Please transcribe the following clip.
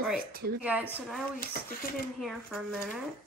Alright, guys, so now we stick it in here for a minute.